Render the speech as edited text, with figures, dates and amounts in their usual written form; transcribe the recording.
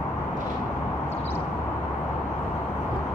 (no speech)